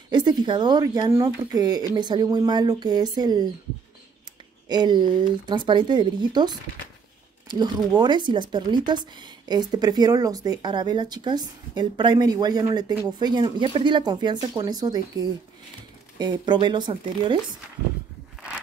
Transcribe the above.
Este fijador ya no, porque me salió muy mal lo que es el transparente de brillitos, los rubores y las perlitas. Prefiero los de Arabela, chicas. El primer igual ya no le tengo fe, ya perdí la confianza con eso de que probé los anteriores.